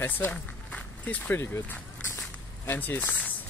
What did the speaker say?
Professor, he's pretty good. And he's